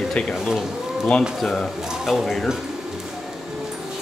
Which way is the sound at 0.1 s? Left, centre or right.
Centre.